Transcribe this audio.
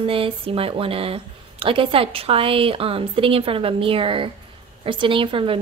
This, you might want to, like I said, try sitting in front of a mirror or standing in front of a